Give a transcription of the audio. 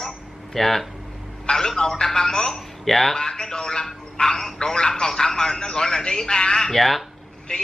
Dạ. Mà lúc đầu 131. Dạ. Và cái đồ lọc thận mà nó gọi là GFR. Dạ.